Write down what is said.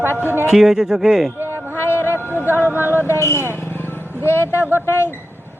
পাচ্ছি না। কি হয়েছে চোখে? যে ভাইয়ের একটু জলমালও দেয় না, দিয়ে তো গোটাই।